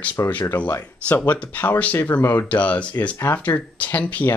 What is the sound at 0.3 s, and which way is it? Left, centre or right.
Speech, left.